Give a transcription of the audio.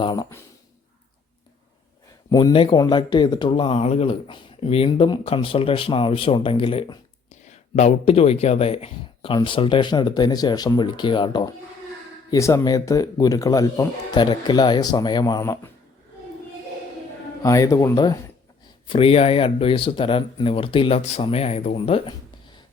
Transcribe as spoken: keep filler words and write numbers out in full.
മുന്നേ കോണ്ടാക്ട് ചെയ്തിട്ടുള്ള ആളുകൾ വീണ്ടും കൺസൾട്ടേഷൻ ആവശ്യമുണ്ടെങ്കിൽ ഡൗട്ട് ചോദിക്കാതെ കൺസൾട്ടേഷൻ എടുത്തതിന് ശേഷം വിളിക്കുക കേട്ടോ. ഈ സമയത്ത് ഗുരുക്കൾ അല്പം തിരക്കിലായ സമയമാണ്. ആയതുകൊണ്ട് ഫ്രീ ആയ അഡ്വൈസ് തരാൻ നിവൃത്തിയില്ലാത്ത സമയമായതുകൊണ്ട്.